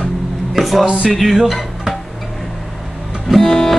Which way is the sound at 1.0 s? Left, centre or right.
Centre.